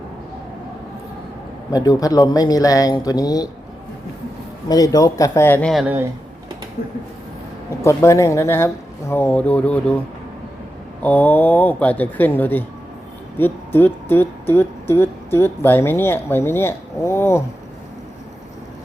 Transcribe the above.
มาดูพัดลมไม่มีแรงตัวนี้ ไม่ได้โดบกาแฟแน่เลย กดเบอร์1แล้วนะครับโอ้โหดูดูดู โอ้กว่าจะขึ้นดูดิ ตืดตืดตืดตืดตืดตืดไหวไหมเนี่ยไหวไหมเนี่ย โอ้